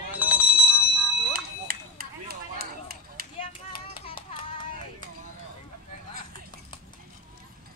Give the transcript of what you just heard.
เยี่ยมมากแทนไทย